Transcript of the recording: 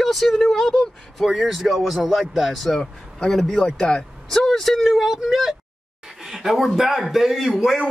Y'all see the new album? 4 years ago, I wasn't like that, so I'm gonna be like that. Someone seen the new album yet? And we're back, baby. Way.